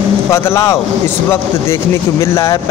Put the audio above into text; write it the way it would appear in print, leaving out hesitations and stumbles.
बदलाव इस वक्त देखने को मिल रहा है।